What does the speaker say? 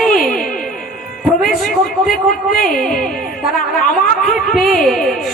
প্রবেশ করতে করতে তারা আমাকে পেয়ে।